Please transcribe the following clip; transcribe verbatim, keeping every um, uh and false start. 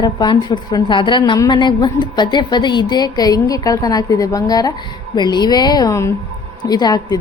ಅನ್ಸ್ಬಿಡ್ತು friends. ಅದ್ರಾಗ ನಮ್ಮ ಮನೆಗೆ ಬಂದು ಪದೇ ಪದೇ ಇದೇ ಕ ಹಿಂಗೆ ಕಳ್ತನ ಆಗ್ತಿದೆ. ಬಂಗಾರ, ಬೆಳ್ಳಿ ಇವೇ ಇದಾಗ್ತಿದೆ.